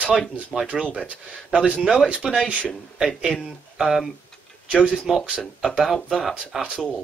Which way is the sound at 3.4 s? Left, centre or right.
Centre.